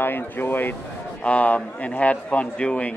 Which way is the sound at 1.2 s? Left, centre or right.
Left.